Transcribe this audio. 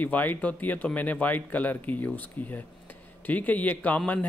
White होती है, तो मैंने वाइट कलर की यूज़ की है, ठीक है। ये कॉमन।